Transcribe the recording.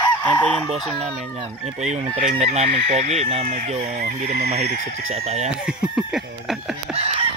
Yan po yung bossing namin, yan. Yan po yung trainer namin, Pogi, na medyo hindi naman mahilig sa chicks sa atayan. So, ganito yan.